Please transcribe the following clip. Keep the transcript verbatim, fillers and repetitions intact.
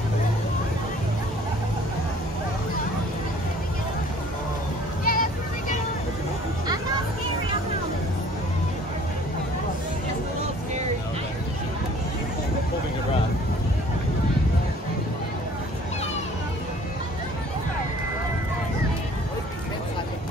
Yeah, that's where we get on. I'm not scary, I promise. It's a little scary. Holding your breath.